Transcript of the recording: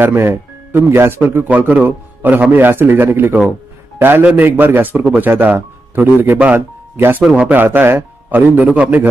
में है, तुम गैस्पर को कॉल करो और हमें यहाँ से ले जाने के लिए कहो। टायलर ने एक बार गैस्पर को बचाया था। थोड़ी देर के बाद गैस्पर वहां पे आता है और इन दोनों को अपने घर।